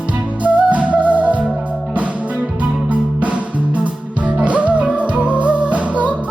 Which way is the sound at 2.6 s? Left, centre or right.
Right.